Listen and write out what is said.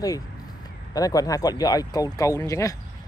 ទេប៉ុន្តែគាត់ថាគាត់យកឲ្យកូនកូនអញ្ចឹងណា។